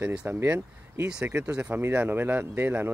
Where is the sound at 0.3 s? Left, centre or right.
Right.